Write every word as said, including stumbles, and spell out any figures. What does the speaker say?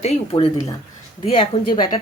উপরে দিলাম। দিয়ে এখন যে ব্যাটার।